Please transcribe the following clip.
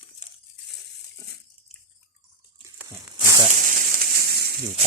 เนี่ยมันก็ อยู่